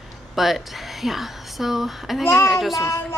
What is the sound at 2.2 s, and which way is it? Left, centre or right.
Speech, left.